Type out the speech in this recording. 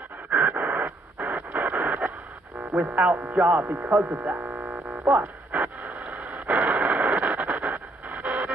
Without job because of that. But.